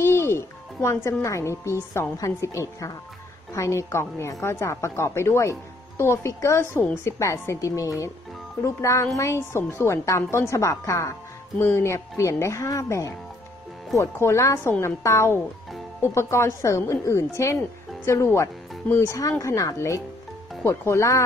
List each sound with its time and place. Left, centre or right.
0.0 s music: left
1.2 s a woman's voice: left
14.1 s a woman's voice: left